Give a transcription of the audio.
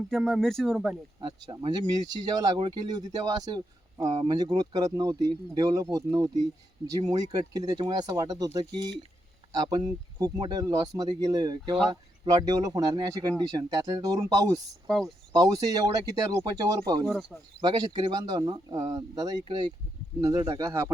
ते मग मिरचीवरून पाणी होतं. अच्छा, म्हणजे मिरची जेव्हा लागवड केली होती तेव्हा असं म्हणजे ग्रोथ करत नव्हती, डेव्हलप होत नव्हती. जी मुळी कट केली त्याच्यामुळे असं वाटत होतं की आपण खूप मोठ्या लॉसमध्ये गेलो किंवा प्लॉट डेव्हलप होणार नाही अशी कंडिशन. त्यातल्या त्यात वरून पाऊस. पाऊस. पाऊसही एवढा की त्या रोपाच्या वर पाऊस. वरच पाऊस. बघा शेतकरी बांधवांनो, दादा इकडे एक नजर टाका. हा.